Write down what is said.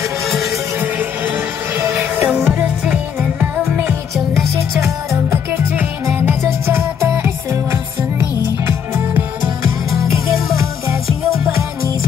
또 모르지 내 마음이 좀 날씨처럼 바뀔지 난 나조차 다 알 수 없으니 그게 뭐가 중요하니.